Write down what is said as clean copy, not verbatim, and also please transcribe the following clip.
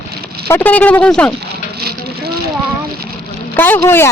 पटकन इकडे बघून सांग. काय हो यार.